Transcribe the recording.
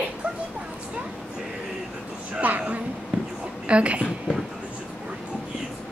That one. Okay.